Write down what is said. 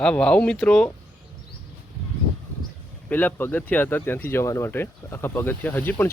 આ વાવ મિત્રો પેલા પગથિયા હતા ત્યાંથી જવા માટે, આખા પગથિયા હજી પણ.